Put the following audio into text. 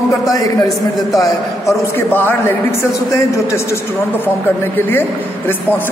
करता है, एक नरिशमेंट देता है, और उसके बाहर लेडिग सेल्स होते हैं जो टेस्टोस्टेरोन को फॉर्म करने के लिए रिस्पॉन्सिबल।